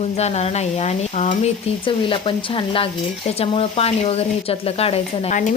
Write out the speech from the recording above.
जाणार नाही आणि मेथी चवीला पण छान लागेल, त्याच्यामुळं पाणी वगैरे ह्याच्यातलं काढायचं नाही. आणि.